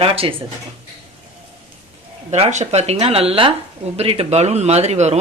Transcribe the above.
திராட்சையை சேர்த்துக்கலாம். திராட்சை பார்த்திங்கன்னா நல்லா உப்பிரிட்டு பலூன் மாதிரி வரும்.